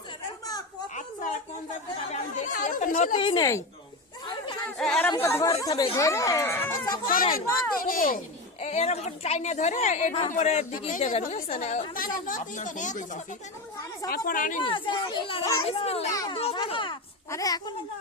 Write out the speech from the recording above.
আচ্ছা, কোন জায়গায় আমি দেখছি, একটা নতিই নেই। এরম করে ধরতে হবে, ধরে শোনেন, এরম করে টাইনে ধরে একটু উপরের দিকে দেবেন, বুঝেছেন? এখন আনেনি। আরে এখন।